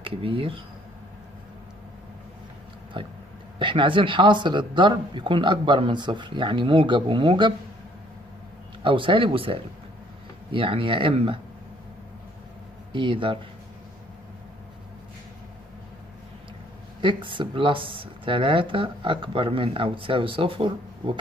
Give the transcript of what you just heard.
كبير. طيب إحنا عايزين حاصل الضرب يكون أكبر من صفر، يعني موجب وموجب أو سالب وسالب، يعني يا إما either x plus 3 أكبر من أو تساوي صفر.